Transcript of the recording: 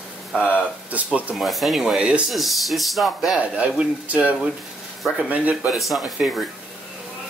To split them with. Anyway, it's not bad. I would recommend it, but it's not my favorite.